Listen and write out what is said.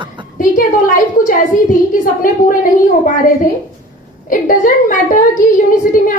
ठीक है, तो लाइफ कुछ ऐसी थी कि सपने पूरे नहीं हो पा रहे थे। It doesn't matter कि यूनिवर्सिटी में।